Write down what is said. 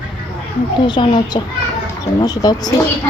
Thế cho nó cho. Cho nó chỉ tao chi.